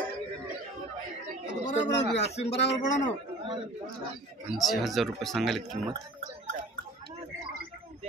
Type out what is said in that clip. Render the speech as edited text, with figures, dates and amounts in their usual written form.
80,000 रुपये सांगायला किंमत.